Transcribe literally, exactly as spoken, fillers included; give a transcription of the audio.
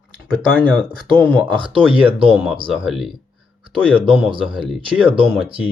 Питання в тому, а хто є дома взагалі? Хто є дома взагалі? Чи є дома ті,